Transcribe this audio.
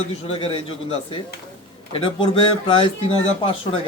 200 টাকা রেঞ্জও কিন্তু আছে। এটা পড়বে প্রাইস 3500 টাকা।